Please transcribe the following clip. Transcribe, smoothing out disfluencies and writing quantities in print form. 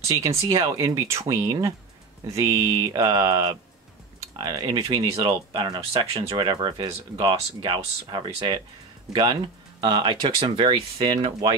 So you can see how in between these little, I don't know, sections or whatever of his Gauss, however you say it, gun, I took some very thin white